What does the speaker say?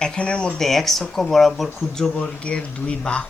এখানের মধ্যে এক্স অক্ষ বরাবর ক্ষুদ্র বর্গের দুই বাহু।